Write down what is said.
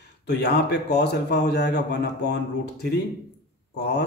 तो यहाँ पे कॉस अल्फा हो जाएगा 1/√3 कॉस।